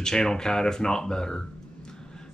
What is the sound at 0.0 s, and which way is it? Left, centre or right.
Speech, centre.